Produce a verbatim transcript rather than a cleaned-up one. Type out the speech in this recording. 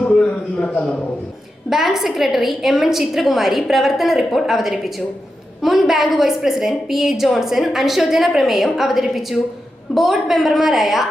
ജീവനക്കാരെല്ലാം പ്രവർത്തിക്കുന്നത്. Bank secretary M N Chithrakumari പ്രവർത്തന report അവതരിപ്പിച്ചു. മുൻ bank vice president P A Johnson അനുശോചന പ്രമേയം അവതരിപ്പിച്ചു. ബോർഡ് മെമ്പർമാരായ.